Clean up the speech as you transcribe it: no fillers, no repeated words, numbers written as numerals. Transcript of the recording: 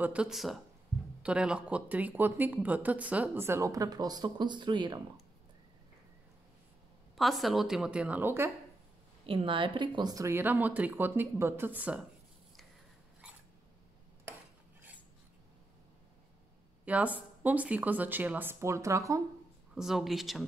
BTC. Torej lahko trikotnik BTC zelo preprosto konstruiramo. Pa se lotimo te naloge in najprej konstruiramo trikotnik BTC. Jaz bom sliko začela s poltrakom z ogliščem.